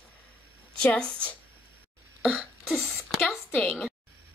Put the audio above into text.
Just disgusting.